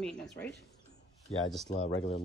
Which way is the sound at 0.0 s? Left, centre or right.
Centre.